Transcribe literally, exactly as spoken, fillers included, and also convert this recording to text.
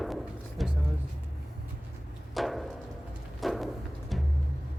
İsterseniz.